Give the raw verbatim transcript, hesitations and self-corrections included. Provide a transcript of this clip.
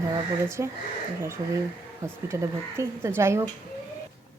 ধরা পড়েছে, তো শাশুড়ি হসপিটালে ভর্তি। তো যাই হোক।